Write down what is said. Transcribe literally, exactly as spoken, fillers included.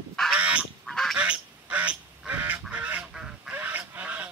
(no speech)